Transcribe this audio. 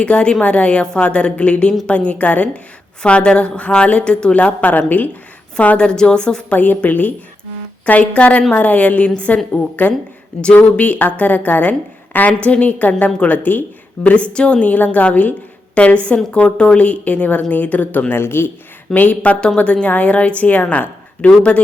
വികാരിമാരായ father Glidin Panjikkaran, father Hallett Thulapparambil, father Joseph Payyappilly, കൈക്കാരന്മാരായ Linson ഊക്കൻ, Joby Akkarakkaran, Antony കണ്ടംകുളത്തി, Bristow Neelankavil, ടെൽസൺ Kottoli എന്നിവർ നേതൃത്വം നൽകി. മെയ് 19 ഞായറാഴ്ചയാണ് രൂപത.